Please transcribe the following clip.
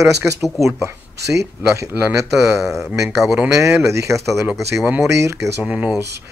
Pero es que es tu culpa. Sí, la neta me encabroné, le dije hasta de lo que se iba a morir, que son unos.